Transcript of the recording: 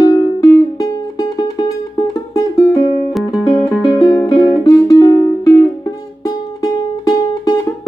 (no speech)